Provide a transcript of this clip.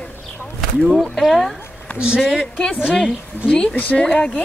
U R G K S G G U R G.